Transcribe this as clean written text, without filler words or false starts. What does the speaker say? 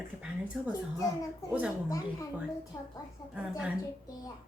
이렇게 반을 접어서 꽂아보면 될 것 반으로 같아요. 접어서 반. 꽂아줄게요.